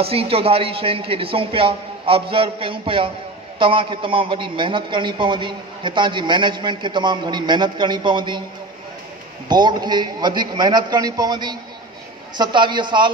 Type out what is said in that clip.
اسين چوڌاري شين کي ڏسون پيا، آبزرو ڪيون پيا، توهان کي تمام وڏي محنت ڪرڻي پوندي، هتان جي مئنيجمينٽ کي تمام گهڻي محنت ڪرڻي پوندي، بورڊ کي وڌيڪ محنت ڪرڻي پوندي. 27 سال.